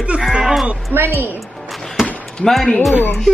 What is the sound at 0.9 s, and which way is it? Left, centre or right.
Speech, right.